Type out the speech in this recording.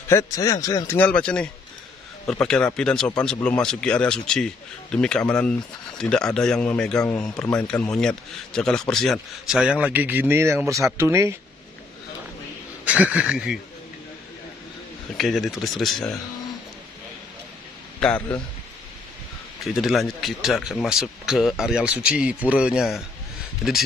Het, sayang, sayang, tinggal baca nih. Berpakaian rapi dan sopan sebelum masuki area suci. Demi keamanan tidak ada yang memegang, permainkan monyet. Jagalah kebersihan. Sayang lagi gini yang bersatu nih. Oke, jadi turis-turis ya. Kar. Oke, jadi lanjut kita akan masuk ke areal suci puranya. Jadi di